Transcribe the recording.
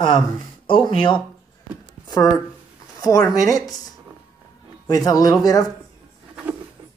oatmeal for 4 minutes with a little bit of